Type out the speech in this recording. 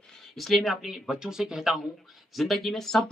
इसलिए मैं अपने बच्चों से कहता हूँ, जिंदगी में सब।